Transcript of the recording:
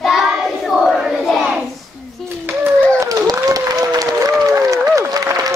Buiten voor de tent.